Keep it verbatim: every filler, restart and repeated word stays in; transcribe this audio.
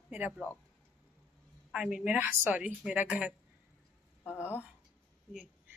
मेरा blog, I mean मेरा sorry मेरा घर। आ, ये।